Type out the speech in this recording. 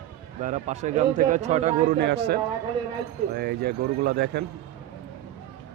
ভাইরা পাশের গ্রাম থেকে 6টা গরু নিয়ে আসছে। এই যে গরুগুলা দেখেন।